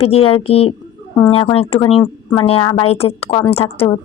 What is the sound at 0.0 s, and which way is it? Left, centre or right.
Speech, left.